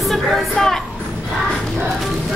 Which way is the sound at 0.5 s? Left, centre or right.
Centre.